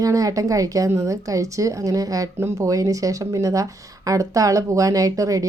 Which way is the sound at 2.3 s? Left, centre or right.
Right.